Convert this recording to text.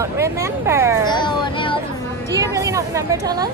Remember. So now Do you really not remember, Tyler?